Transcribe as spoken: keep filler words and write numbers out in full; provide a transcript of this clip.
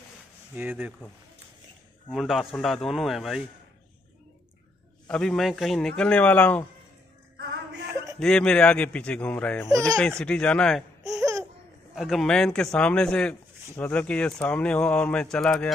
ये देखो मुंडा सुंडा दोनों हैं भाई। अभी मैं कहीं निकलने वाला हूँ, ये मेरे आगे पीछे घूम रहे हैं। मुझे कहीं सिटी जाना है, अगर मैं इनके सामने से मतलब कि ये सामने हो और मैं चला गया।